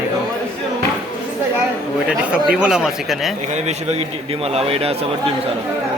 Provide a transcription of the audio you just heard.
ও, এটা সব ডিমওয়ালা মাছ এখানে। এখানে বেশিরভাগই ডিমালা, আবার এটা আছে আবার ডিম ছাড়া।